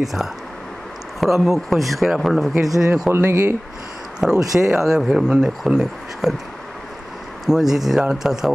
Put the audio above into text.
था। और अब मैं कोशिश करा अपने फकीर चंद ने खोलने की, और उससे आगे फिर मैंने खोलने की कोशिश कर दी। मैं जितनी जानता था।